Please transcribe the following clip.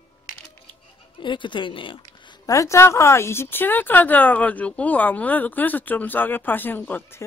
이렇게 되어 있네요. 날짜가 27일까지 와가지고 아무래도 그래서 좀 싸게 파시는 것 같아요.